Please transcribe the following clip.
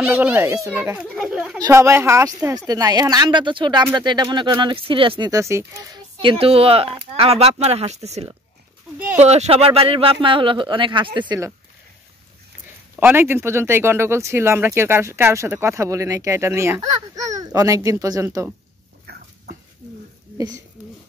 গন্ডগোল হয়ে গেছে লোকা, সবাই হাসতে হাসতে নাই। এখন আমরা তো ছোট, আমরা তো এটা মনে করেন অনেক সিরিয়াস নিতেছি, কিন্তু আমার বাপ মারা হাসতেছিল, সবার বাড়ির বাপ মা হলো অনেক হাসতেছিল। অনেকদিন পর্যন্ত এই গন্ডগোল ছিল, আমরা কেউ কারোর সাথে কথা বলি নাই এটা নিয়ে অনেকদিন পর্যন্ত।